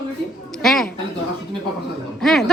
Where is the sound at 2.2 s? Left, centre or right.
Centre.